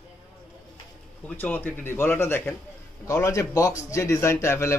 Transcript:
খুবই চমৎকার একটি গলাটা দেখেন, গলার যে বক্স যে ডিজাইনটা অ্যাভেলেবল।